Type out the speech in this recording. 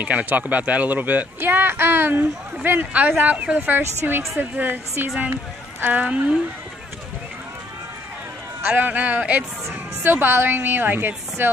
You kind of talk about that a little bit? Yeah, I was out for the first 2 weeks of the season. I don't know. It's still bothering me. Like, it's still.